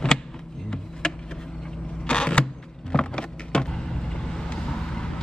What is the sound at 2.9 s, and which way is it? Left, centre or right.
Vehicle, left.